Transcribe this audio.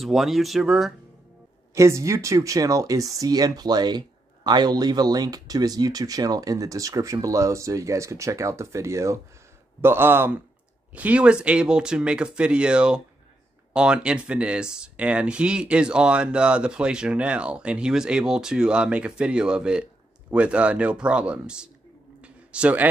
One YouTuber, his YouTube channel is CNPlay. I'll leave a link to his YouTube channel in the description below so you guys could check out the video. But he was able to make a video on Infinus, and he is on the PlayStation Now, and he was able to make a video of it with no problems. So